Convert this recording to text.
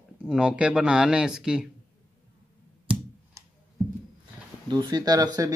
नोके बना लें इसकी। दूसरी तरफ से भी।